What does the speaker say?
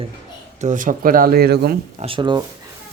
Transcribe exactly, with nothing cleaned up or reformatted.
তো সব কটা আলু এরকম আসলে।